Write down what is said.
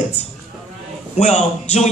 Well, Junior.